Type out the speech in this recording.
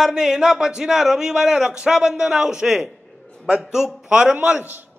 ને એના પછીના રવિવારે રક્ષાબંધન આવશે. બધું ફોર્મલ.